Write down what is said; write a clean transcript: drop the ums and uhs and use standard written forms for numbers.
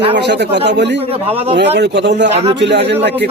আমার সাথে কথা বলি, ওনার কথা বলতে আপনি চলে আসেন না কে।